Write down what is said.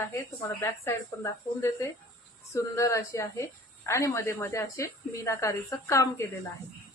आहे. तुम्हाला back side पण दाखवून देते. सुंदर अशी आहे आणि मध्ये मध्ये असे मीनाकारीचं काम केलेलं आहे.